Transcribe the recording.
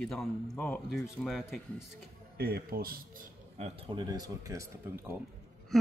Vad du som är teknisk. E-post@holidaysorkester.com.